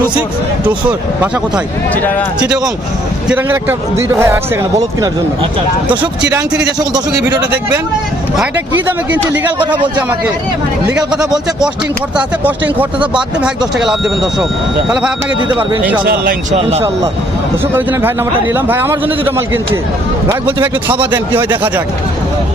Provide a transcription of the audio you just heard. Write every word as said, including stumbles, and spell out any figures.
Two six two four. বাসা কোথায়? চিটাগাং। চিটাগং। চিটাগাংয়ের একটা দুইটা ভাই আসছে এখানে বলদ কেনার জন্য। দর্শক, চিটাগাং থেকে যে সকল দর্শক এই ভিডিওটা দেখবেন, ভাইটা কি দামে কিনছে লিগাল কথা বলছে আমাকে, লিগাল কথা বলছে। কস্টিং খরচা আছে, কস্টিং খরচা বাদ দিয়ে ভাই দশ টাকা লাভ দেবেন দর্শক, তাহলে ভাই আপনাকে দিতে পারবে ইনশাআল্লাহ। ইনশাআল্লাহ, ইনশাআল্লাহ। ইনশাআল্লাহ। দর্শক, ওই জন্য ভাই নাম্বারটা নিলাম। ভাই আমার জন্য দুটো মাল কিনছে। ভাই বলছে ভাই একটু থাবা দেন, কি হয় দেখা যাক।